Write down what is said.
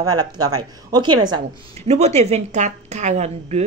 L ap travay. Ok, mes amours. Nou pote 24, 42.